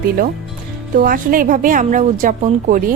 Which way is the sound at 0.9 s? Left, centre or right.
Right.